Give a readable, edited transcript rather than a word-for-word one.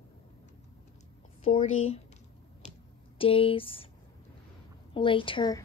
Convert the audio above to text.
40 days later.